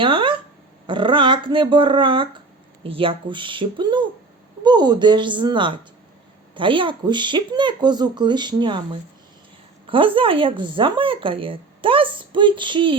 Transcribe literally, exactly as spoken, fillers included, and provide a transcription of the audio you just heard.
Я рак неборак, як ущипну, будеш знать. Та як ущипне козу клешнями, коза як замекає та з печі.